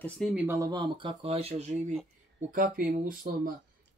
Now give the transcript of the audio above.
Te snimi malo vamo kako Ajša živi, u kakvim uslovima.